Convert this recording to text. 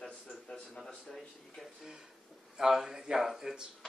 That's another stage that you get to? Yeah, it's.